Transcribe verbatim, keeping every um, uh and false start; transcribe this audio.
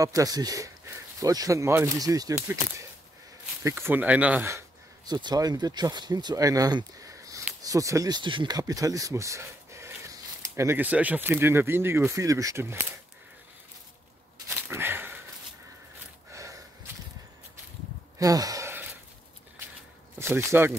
Dass sich Deutschland mal in diese Richtung entwickelt. Weg von einer sozialen Wirtschaft hin zu einem sozialistischen Kapitalismus. Eine Gesellschaft, in der wenige über viele bestimmen. Ja, was soll ich sagen?